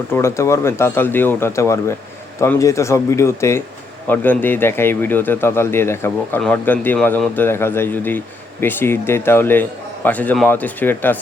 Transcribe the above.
উঠাতে পারবেন, তাতাল দিয়েও উঠাতে পারবেন। তো আমি যেহেতু সব ভিডিওতে হটগান দিয়ে দেখাই, এই ভিডিওতে তাতাল দিয়ে দেখাবো, কারণ হটগান দিয়ে মাঝে মধ্যে দেখা যায় যদি বেশি হিট দেয় তাহলে পাশে যে মাউথ স্পিকারটা আছে।